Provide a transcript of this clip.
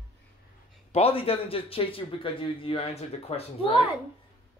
Baldi doesn't just chase you because you answered the questions right. One.